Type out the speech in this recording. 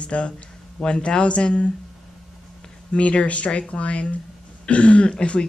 The 1,000 meter strike line. If we